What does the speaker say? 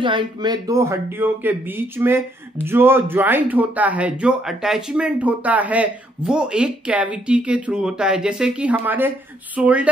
Joint में दो हड्डियों के बीच में जो जॉइंट होता है, जो अटैचमेंट होता है, वो एक कैविटी के थ्रू होता है। जैसे कि हमारे शोल्डर।